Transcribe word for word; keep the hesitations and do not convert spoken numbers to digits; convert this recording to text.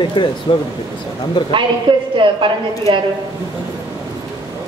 ఇక్కడే స్లోగన్ అందరు. I request Paramjyothi గారు.